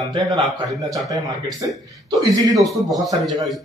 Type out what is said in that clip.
जानते हैं, अगर आप खरीदना चाहते हैं मार्केट से तो इजीली दोस्तों बहुत सारी जगह।